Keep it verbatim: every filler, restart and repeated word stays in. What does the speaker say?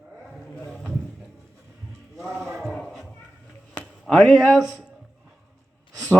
आणि ह्या.